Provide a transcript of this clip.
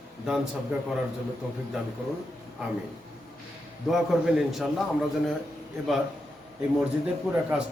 দান সদকা করার জন্য তৌফিক দান করুন, আমিন। দোয়া করবেন ইনশাল্লাহ, আমরা যেন এবার এই মসজিদের পুরো কাজ।